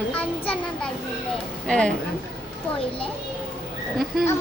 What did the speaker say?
അഞ്ചെണ്ണം ഉണ്ടായിരുന്നില്ലേ? ഏ. പോയില്ലേ?